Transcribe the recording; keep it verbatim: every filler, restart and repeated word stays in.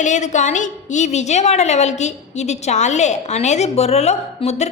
తెలియదు కానీ ఈ విజయవాడ లెవెల్కి ఇది చాల్లే అనేది బుర్రలో ముద్ర.